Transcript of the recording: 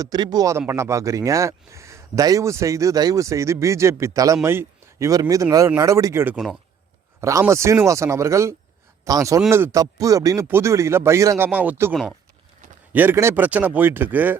திருப்புவாதம் பண்ண பார்க்குறீங்க. தயவு செய்து பிஜேபி தலைமை இவர் மீது நடவடிக்கை எடுக்கணும். ராம சீனிவாசன் அவர்கள் தான் சொன்னது தப்பு அப்படின்னு பொதுவெளியில் பகிரங்கமாக ஒத்துக்கணும். ஏற்கனவே பிரச்சனை போயிட்டுருக்கு.